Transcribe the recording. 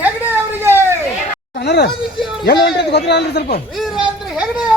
ಹೆಗಡೆ ಅವರಿಗೆ. ಅಣ್ಣಾರ, ಎಲ್ಲಿ ಹೊಂಟ್ರಿ ಗೊತ್ತಿಲ್ಲ ಅಲ್ರಿ ಸ್ವಲ್ಪ. ವೀರೇಂದ್ರ ಹೆಗ್ಗಡೆ.